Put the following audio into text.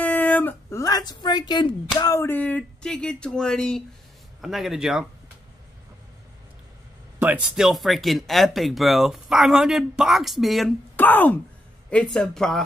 Let's freaking go, dude. Ticket 20. I'm not gonna jump. But still freaking epic, bro. 500 bucks, man. Boom! It's a